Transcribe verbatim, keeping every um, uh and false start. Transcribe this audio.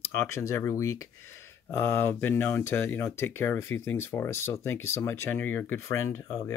auctions every week. Uh, been known to, you know, take care of a few things for us. So thank you so much, Henry. You're a good friend of the